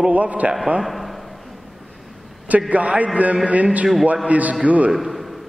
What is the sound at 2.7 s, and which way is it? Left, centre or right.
A man's voice, right.